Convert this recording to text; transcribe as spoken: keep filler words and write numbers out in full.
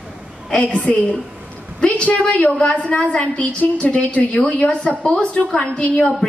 Exhale. Whichever yogasanas I am teaching today to you, you are supposed to continue.